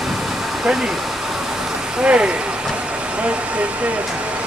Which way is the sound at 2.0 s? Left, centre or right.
Right.